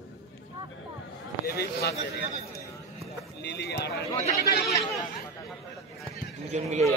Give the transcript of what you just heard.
দুজন মিলে।